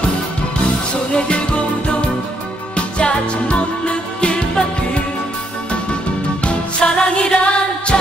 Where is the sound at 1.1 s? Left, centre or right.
Left.